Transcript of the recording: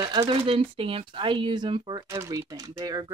Other than stamps, I use them for everything. They are